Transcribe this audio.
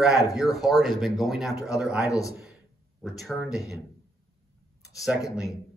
At, if your heart has been going after other idols, return to him. Secondly,